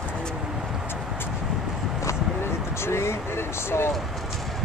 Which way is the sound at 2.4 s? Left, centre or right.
Left.